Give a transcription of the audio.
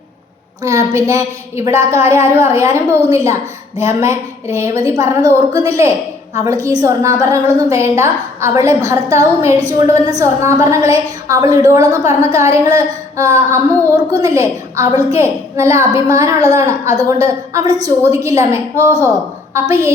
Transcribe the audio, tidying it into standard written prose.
പിന്നെ ഇവിടെ ആ കാര്യം ആരും അറിയാനും പോകുന്നില്ല. ദേ അമ്മേ, രേവതി പറഞ്ഞത് ഓർക്കുന്നില്ലേ? അവൾക്ക് ഈ സ്വർണ്ണാഭരണങ്ങളൊന്നും വേണ്ട, അവളുടെ ഭർത്താവ് മേടിച്ചു കൊണ്ടുവന്ന സ്വർണ്ണാഭരണങ്ങളെ അവൾ ഇടുവോളെന്ന് പറഞ്ഞ കാര്യങ്ങൾ അമ്മ ഓർക്കുന്നില്ലേ? അവൾക്ക് നല്ല അഭിമാനമുള്ളതാണ്, അതുകൊണ്ട് അവൾ ചോദിക്കില്ല അമ്മേ. ഓഹോ, അപ്പം.